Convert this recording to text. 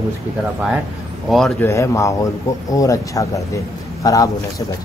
उसकी तरफ आए और जो है माहौल को और अच्छा कर दे, ख़राब होने से बचे।